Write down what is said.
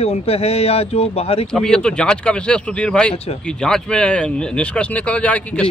उन पे है या जो बाहर? अब ये तो जांच का विषय सुधीर भाई। अच्छा। कि जांच में निष्कर्ष निकल जाए कि किस।